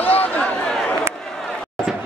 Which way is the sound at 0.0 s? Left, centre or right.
Left.